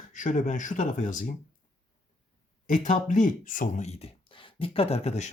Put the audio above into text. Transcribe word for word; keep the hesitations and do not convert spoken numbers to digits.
Şöyle ben şu tarafa yazayım. Etabli sorunu idi. Dikkat arkadaşım.